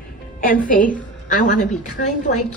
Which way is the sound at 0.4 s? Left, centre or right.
Left.